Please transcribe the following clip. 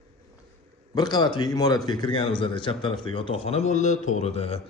Bir qavatli imoratga kirganimizda chap tarafda yotoqxona bo'ldi, to'g'rida.